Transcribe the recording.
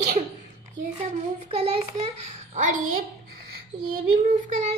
ये सब move colours है और ये भी मूव कलर।